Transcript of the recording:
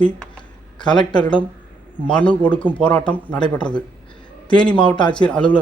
கலெக்டரிடம் மனு கொடுக்கும் போராட்டம் நடைபெற்றது. தேனி மாவட்ட ஆட்சியர் அலுவலக.